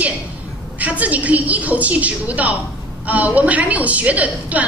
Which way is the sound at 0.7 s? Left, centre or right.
Centre.